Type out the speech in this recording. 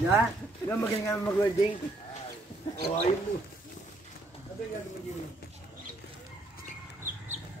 Di ba? Di ba magaling ka mag-welding? Oo, ayun mo. Ano yung gagawin mo?